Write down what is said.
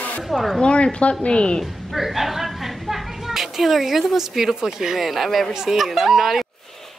Lauren, pluck me. I don't have time for that right now. Taylor, you're the most beautiful human I've ever seen. I'm not even.